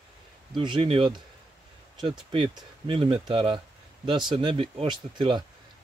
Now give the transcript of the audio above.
Dužini od 4-5 mm da se ne bi oštetila.